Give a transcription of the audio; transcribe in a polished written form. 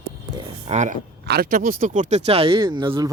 আর আরেকটা প্রশ্ন করতে চাই নজরুল।